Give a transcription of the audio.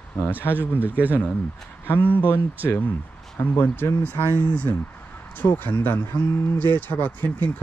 차주분들께서는 한 번쯤 4인승 초간단 황제 차박 캠핑카.